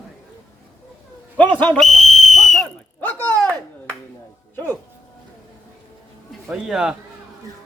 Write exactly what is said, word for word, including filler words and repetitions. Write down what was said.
কোনো সাউন্ড হবে না। ওকে, শুরু। ভাইয়া।